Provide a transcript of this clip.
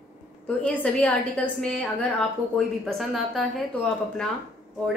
तो इन सभी आर्टिकल्स में अगर आपको कोई भी पसंद आता है तो आप अपना ऑर्डर।